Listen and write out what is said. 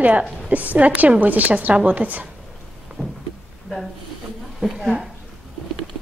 Над чем будете сейчас работать? Да. Да.